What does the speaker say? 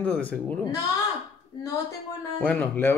De seguro. No, no tengo a nadie. Bueno, le